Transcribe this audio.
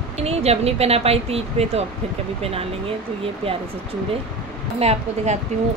नहीं, जब नहीं पहना पाई तीज पे तो अब फिर कभी पहना लेंगे। तो ये प्यारे से चूड़े। अब मैं आपको दिखाती हूँ।